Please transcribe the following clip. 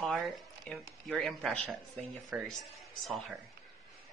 Are your impressions when you first saw her?